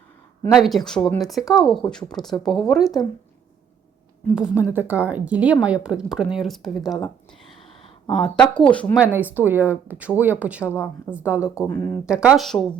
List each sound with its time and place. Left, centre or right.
0.5 s speech: centre
4.4 s speech: centre
8.0 s speech: left
8.7 s speech: centre
9.0 s speech: centre